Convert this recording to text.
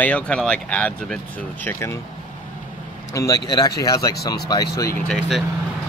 Mayo kind of like adds a bit to the chicken. And like it actually has like some spice to it, you can taste it.